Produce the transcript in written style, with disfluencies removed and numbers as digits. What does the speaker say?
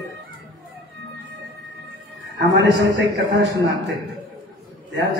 हमारे संत एक कथा सुनाते हैं, ध्यान।